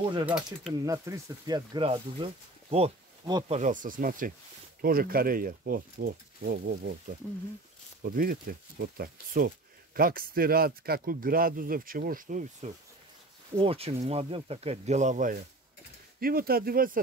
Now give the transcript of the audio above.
Тоже рассчитан на 35 градусов. Вот, вот, пожалуйста, смотри. Тоже Корея. Вот, вот, вот, вот, вот. Да. Вот видите? Вот так. Все. Как стирать, какой градусов, чего, что, и все. Очень модель такая деловая. И вот одевается.